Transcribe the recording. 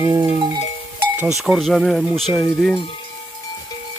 وتشكر جميع المشاهدين.